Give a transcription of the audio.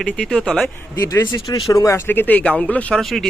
তৃতীয় তলায় দি dress story শোরুমে আসলে কিন্তু এই গাউনগুলো সরাসরি।